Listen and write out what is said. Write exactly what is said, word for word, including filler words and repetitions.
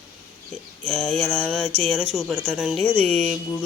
ఎలాగ చేయాలో చూపెడతానండి. అది గుడి.